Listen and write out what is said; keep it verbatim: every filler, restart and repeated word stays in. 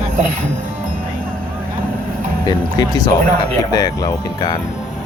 เป็นคลิปที่สองนะครับ คลิปแรกเราเป็นการ